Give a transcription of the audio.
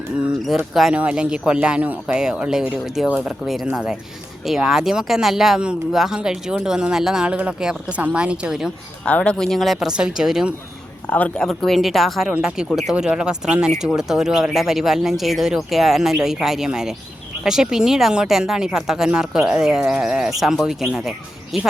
വെറുക്കാനോ അല്ലെങ്കിൽ കൊല്ലാനോ ഒക്കെ ഉള്ള ഒരു ഉദ്യോഗം ഇവർക്ക് വരുന്നത്. ഈ ആദ്യമൊക്കെ നല്ല വിവാഹം കഴിച്ചു കൊണ്ട് വന്ന് നല്ല നാളുകളൊക്കെ അവർക്ക് സമ്മാനിച്ചവരും അവരുടെ കുഞ്ഞുങ്ങളെ പ്രസവിച്ചവരും അവർക്ക് വേണ്ടിയിട്ട് ആഹാരം ഉണ്ടാക്കി കൊടുത്തവരും അവരുടെ വസ്ത്രം നനച്ചു കൊടുത്തവരും അവരുടെ പരിപാലനം ചെയ്തവരും ഒക്കെ ആണല്ലോ ഈ ഭാര്യമാർ. പക്ഷേ പിന്നീട് അങ്ങോട്ട് എന്താണ് ഈ ഭർത്താക്കന്മാർക്ക് സംഭവിക്കുന്നത്? ഈ.